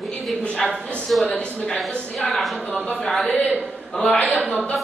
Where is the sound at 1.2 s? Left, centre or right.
Left.